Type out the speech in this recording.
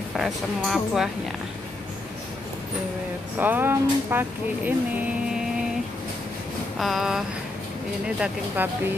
Fresh semua buahnya. Di Welcome pagi ini. Ini daging babi.